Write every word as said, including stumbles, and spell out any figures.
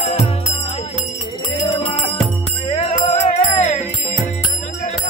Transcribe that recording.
नाही हेवा. वेळोवेळी. संकट.